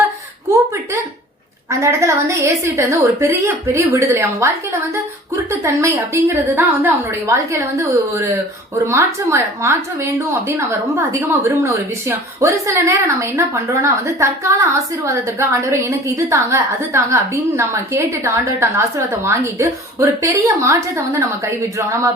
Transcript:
கூப்பிட்டு அந்த இடத்துல வந்து இயேசுகிட்ட இருந்து ஒரு பெரிய பெரிய விடுதலை. அவன் வாழ்க்கையில வந்து குருட்டுத்தன்மை அப்படிங்கிறது தான் வந்து அவனுடைய வாழ்க்கையில வந்து ஒரு ஒரு மாற்றம் வேண்டும் அப்படின்னு அவன் ரொம்ப அதிகமா விரும்பின ஒரு விஷயம். ஒரு சில நேரம் நம்ம என்ன பண்றோம்னா வந்து தற்கால ஆசீர்வாதத்திற்கு ஆண்டவரே எனக்கு இது தாங்க அது தாங்க அப்படின்னு நம்ம கேட்டுட்டு ஆண்டவர்ட்ட அந்த ஆசீர்வாதத்தை வாங்கிட்டு ஒரு பெரிய மாற்றத்தை வந்து நம்ம கைவிடுறோம். நம்ம.